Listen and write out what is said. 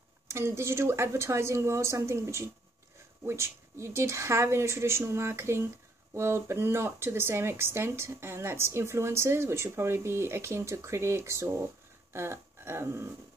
In the digital advertising world, something which you did have in a traditional marketing world, but not to the same extent, and that's influencers, which would probably be akin to critics or